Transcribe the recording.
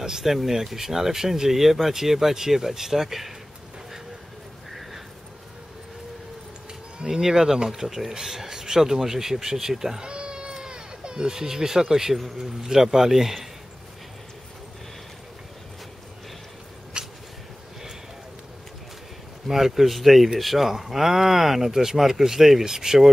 Następny jakiś, no ale wszędzie jebać, jebać, jebać, tak? No i nie wiadomo, kto to jest. Z przodu może się przeczyta. Dosyć wysoko się wdrapali. Marcus Davis, o, a, no to jest Marcus Davis.